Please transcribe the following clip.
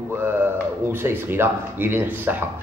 usays ɣila ilin ḥ ssaḥa.